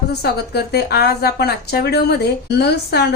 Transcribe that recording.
स्वागत करते. आज आपण आजच्या व्हिडिओमध्ये न सांड.